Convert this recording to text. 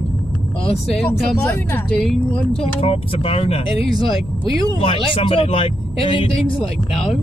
Oh, Sam Pops a comes up to boner. Dean one time. He pops a boner. And he's like, were you on my laptop? Like somebody like, And then Dean's like, no.